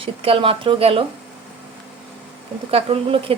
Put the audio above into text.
শীতকাল মাত্র গেল, কিন্তু কাঁকরোলগুলো খেতে।